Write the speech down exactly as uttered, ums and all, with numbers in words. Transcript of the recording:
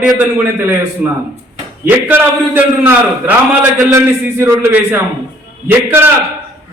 అని కూడా నేను తెలియజేస్తున్నాను. ఎక్కడ అభివృద్ధి అంటున్నారు? గ్రామాలకు వెళ్ళండి, సీసీ రోడ్లు వేశాము. ఎక్కడ?